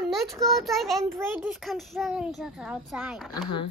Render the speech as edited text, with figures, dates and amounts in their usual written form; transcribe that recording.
Let's go outside and play this construction truck outside.